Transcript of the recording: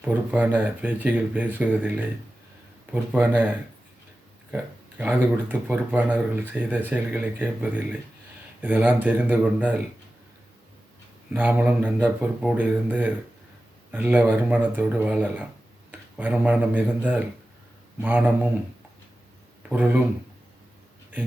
பொறுப்பான பேச்சுகள் பேசுவதில்லை. பொறுப்பான காது கொடுத்து பொறுப்பானவர்கள் செய்த செயல்களை கேட்பதில்லை. இதெல்லாம் தெரிந்து கொண்டால் நாமளும் நன்றாக பொறுப்போடு இருந்து நல்ல வருமானத்தோடு வாழலாம். வருமானம் இருந்தால் மானமும் பொருளும்.